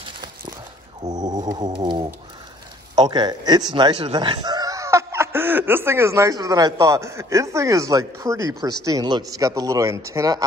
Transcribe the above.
Ooh. Okay, it's nicer than I thought. This thing is nicer than I thought. This thing is like pretty pristine. Look, it's got the little antenna.